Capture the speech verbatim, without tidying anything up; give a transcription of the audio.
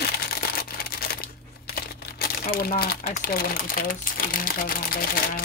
I would not, I still wouldn't eat those, even if I was on a desert island.